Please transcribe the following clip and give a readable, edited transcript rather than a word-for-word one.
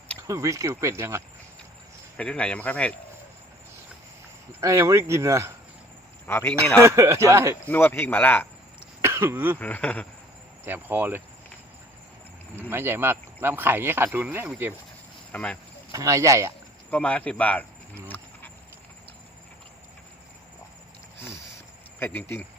วิกกิวเป็ดยังไง เผ็ดที่ไหนยังไม่ค่อยเผ็ด เอ้ยยังไม่ได้กินเลย อ๋อพริกนี่เหรอ ใช่ นึกว่าพริกหมาล่า แสบคอเลยไม้ใหญ่มากน้ำไข่งี้ขาดทุนเนี่ยพี่เกม ทำไม ไม้ใหญ่อ่ะ ก็มา10 บาท เผ็ดจริง